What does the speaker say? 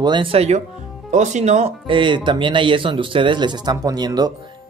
De ensayo, o si no, también ahí es donde ustedes les están poniendo.